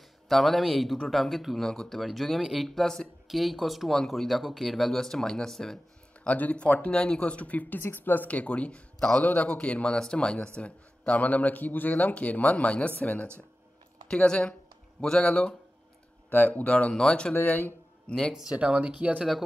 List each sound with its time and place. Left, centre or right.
0.3 s speech: centre
6.2 s speech: left
16.7 s speech: centre
17.3 s speech: left
18.0 s speech: centre
18.3 s speech: centre